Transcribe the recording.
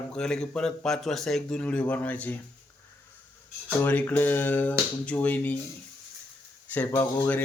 केलं की परत 5 वाजता एक दोन व्हिडिओ बनवायचे. तर इकडं तुमची वहिनी स्वयंपाक वगैरे.